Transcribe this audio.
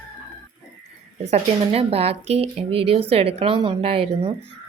സത്യം പറഞ്ഞാൽ ബാക്കി വീഡിയോസ് എടുക്കണമെന്നുണ്ടായിരുന്നു.